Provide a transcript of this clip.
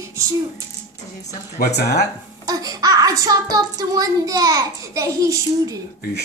Shoot. To do something. What's that? I chopped up the one that he shooted. Are you